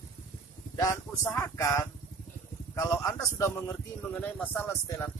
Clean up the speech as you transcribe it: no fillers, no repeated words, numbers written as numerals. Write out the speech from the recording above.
Dan usahakan kalau Anda sudah mengerti mengenai masalah setelan.